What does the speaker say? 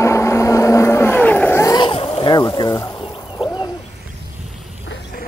There we go.